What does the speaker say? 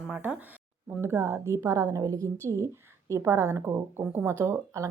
అనమాట. ముందుగా దీపారాధన వెలిగించి దీపారాధనకు కుంకుమతో.